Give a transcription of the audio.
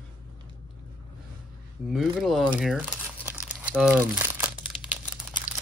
Moving along here.